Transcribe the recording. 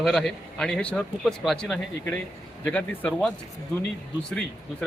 शहर आहे आणि हे शहर खूपच प्राचीन आहे. इकडे जगातली सर्वात जुनी दुसऱ्या.